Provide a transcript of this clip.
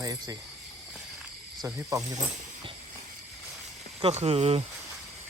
FC ส่วนพี่ป๋องอยู่นู่น ก็คือ